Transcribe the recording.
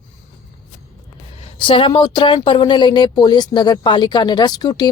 શહેરમાં ઉત્તરાયણ પર્વને લઈને પોલીસ, નગરપાલિકા અને રેસ્ક્યુ ટીમ.